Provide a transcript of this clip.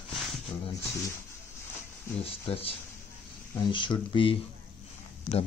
You can see this touch, and should be the.